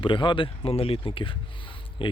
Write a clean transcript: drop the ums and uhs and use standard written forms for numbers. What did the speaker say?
Бригади монолітників.